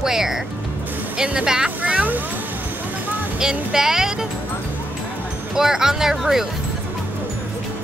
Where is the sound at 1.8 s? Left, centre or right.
Right.